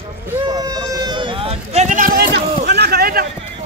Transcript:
Enda, enda, wakanaka, enda.